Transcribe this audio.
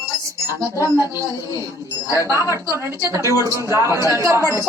బాగా పట్టుకో, రెండు చేతులు. పట్టుకుని.